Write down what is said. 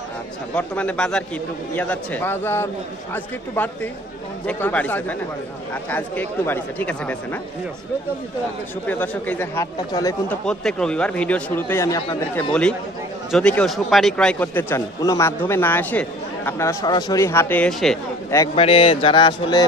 আচ্ছা, বর্তমানে বাজার কি একটু ইয়া যাচ্ছে? বাজার আজকে একটু বাড়তি, একটু বাড়িছে, তাই না? আচ্ছা, আজকে একটু বাড়িছে, ঠিক আছে, বেছে না। ঠিক আছে। সুপ্রিয় দর্শক, এই যে হাটটা চলে কিন্তু প্রত্যেক রবিবার। ভিডিওর শুরুতেই আমি আপনাদেরকে বলি, যদি কেউ সুপারি ক্রয় করতে চান, কোনো মাধ্যমে না এসে আপনারা সরাসরি হাটে এসে একবারে যারা আসলে